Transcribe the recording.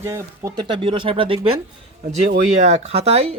যে প্রত্যেকটা বিউরো সাহেবরা দেখবেন যে ওই খাতায়।